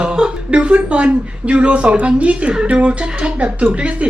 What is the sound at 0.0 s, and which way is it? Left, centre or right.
A woman's voice, right.